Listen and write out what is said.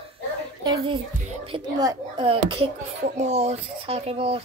There's these pick 'em up, kick footballs, soccer balls.